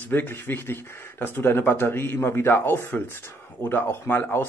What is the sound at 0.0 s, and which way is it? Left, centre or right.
Speech, left.